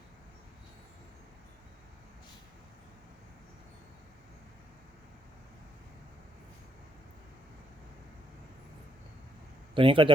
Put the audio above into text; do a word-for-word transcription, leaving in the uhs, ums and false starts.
ตัวนี้ก็จะ